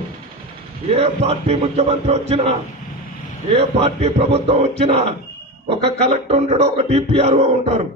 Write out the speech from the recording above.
ఏ party ముఖ్యమంత్రి వచ్చినా, ఏ party ప్రభుత్వం వచ్చినా ఒక కలెక్టర్ ఉంటాడు, ఒక డిపిఆర్ఓ ఉంటారు.